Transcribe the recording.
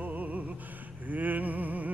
In.